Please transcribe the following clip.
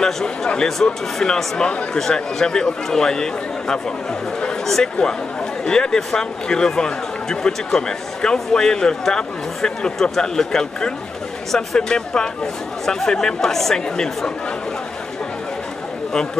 Ajoute les autres financements que j'avais octroyés avant. C'est quoi? Il y a des femmes qui revendent du petit commerce. Quand vous voyez leur table, vous faites le total, le calcul, ça ne fait même pas 5 000 francs. Un peu.